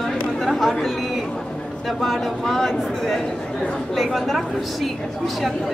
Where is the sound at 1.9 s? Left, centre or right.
Centre.